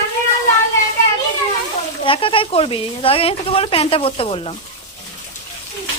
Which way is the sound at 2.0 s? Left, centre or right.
Left.